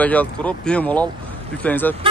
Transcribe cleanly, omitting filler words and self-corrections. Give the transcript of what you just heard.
Kelib turib, bemalol yuklaringizni.